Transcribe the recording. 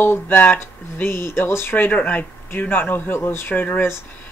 That the illustrator, and I do not know who the illustrator is,